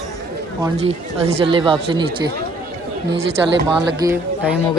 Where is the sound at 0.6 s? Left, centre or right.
Centre.